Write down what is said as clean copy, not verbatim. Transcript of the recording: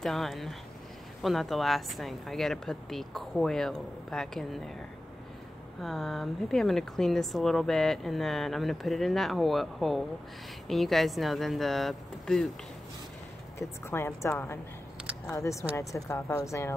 Done. Well, not the last thing. I got to put the coil back in there. Maybe I'm going to clean this a little bit, and then I'm going to put it in that hole. And you guys know then the boot gets clamped on. This one I took off. I was going to